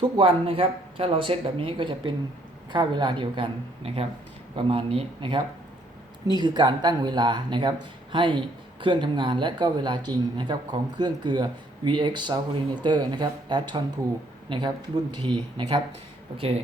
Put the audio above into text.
ทุกวันนะครับ ถ้าเราเซตแบบนี้ก็จะเป็นค่าเวลาเดียวกันนะครับ ประมาณนี้นะครับ นี่คือการตั้งเวลานะครับ ให้เครื่องทำงานและก็เวลาจริงนะครับของเครื่องเกลือ VX Salt Chlorinator นะครับ Atton Pool นะครับรุ่น T นะครับโอเค